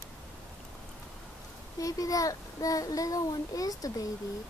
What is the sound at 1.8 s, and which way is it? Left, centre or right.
A child's voice, left.